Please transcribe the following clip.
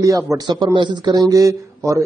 लिए आप व्हाट्सएप पर मैसेज करेंगे और।